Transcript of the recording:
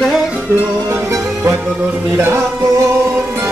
Cuando nos miramos.